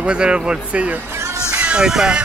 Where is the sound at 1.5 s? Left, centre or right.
Centre.